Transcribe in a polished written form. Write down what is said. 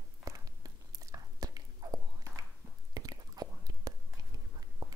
Canna, altre nel cuoio, molti le squarta e via qualcuno.